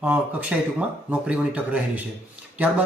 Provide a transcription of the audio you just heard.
કક્ષાએ ટૂંકમાં નોકરીઓની તક રહેલી છે. ત્યારબાદ.